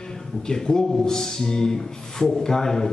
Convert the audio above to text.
O que é como se focar em